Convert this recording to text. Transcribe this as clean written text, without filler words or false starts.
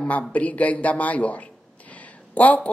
Uma briga ainda maior. Qual